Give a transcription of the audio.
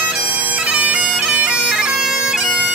(no speech)